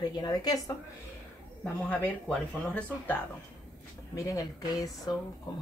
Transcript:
Rellena de queso. Vamos a ver cuáles fueron los resultados. Miren el queso, cómo